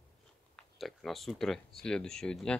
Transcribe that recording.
Так, у нас утро следующего дня.